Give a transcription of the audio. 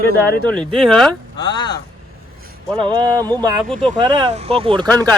દારી તો લીધી હ. હા. પણ હવે હું માગું તો ખરા, કોક ઓળખાણ.